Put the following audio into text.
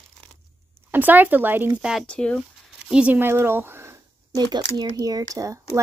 I'm sorry if the lighting's bad too. Using my little makeup mirror here to light.